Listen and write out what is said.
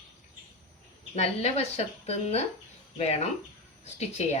നല്ല വശത്തുനിന്ന് വേണം സ്റ്റിച്ച് ചെയ്യാൻ.